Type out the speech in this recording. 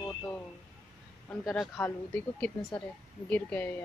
तो मन करा खा लूँ। देखो कितने सारे गिर गए।